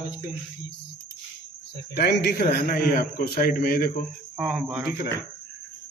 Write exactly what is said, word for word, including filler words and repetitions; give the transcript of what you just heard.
Time दिख रहा है ना ये आपको साइड में, ये देखो। हाँ हाँ, दिख रहा है।